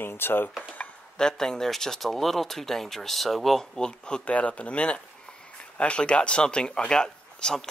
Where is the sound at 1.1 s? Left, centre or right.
Centre.